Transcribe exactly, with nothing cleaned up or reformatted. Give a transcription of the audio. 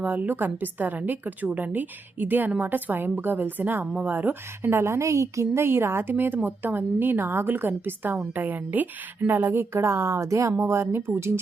వాళ్ళు కనిపిస్తారండి. ఇక్కడ చూడండి, ఇదే అనమాట స్వయంభుగా వెలిసిన అమ్మవారు. అండ్ అలానే ఈ కింద ఈ రాతి మీద మొత్తం అన్ని నాగులు కనిపిస్తూ ఉంటాయండి. అండ్ అలాగే ఇక్కడ అదే అమ్మవారిని పూజించే.